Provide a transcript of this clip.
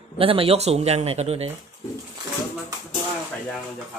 แล้วทำไมยกสูงจังไหนก็ดูดิ ข้างล่างสายยางมันจะพับ